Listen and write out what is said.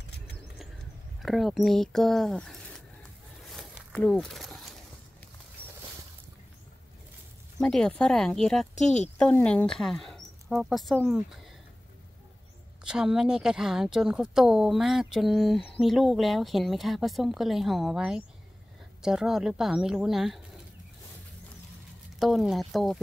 รอบนี้ก็ ปลูก มะเดื่อฝรั่งอิรักกี้อีกต้นหนึ่งค่ะ เพราะป้าส้ม ชำไว้ในกระถางจนเขาโตมากจนมีลูกแล้วเห็นไหมคะป้าส้มก็เลยห่อไว้ จะรอดหรือเปล่าไม่รู้นะ ต้นนะโตไป